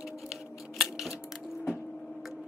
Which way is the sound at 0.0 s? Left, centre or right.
Centre.